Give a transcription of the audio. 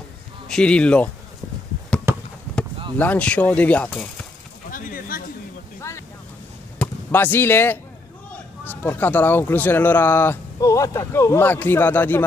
Cirillo, lancio deviato. Basile, sporcata la conclusione, allora Macri va da Di.